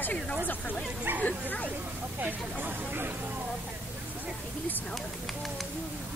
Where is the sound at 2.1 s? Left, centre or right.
Right.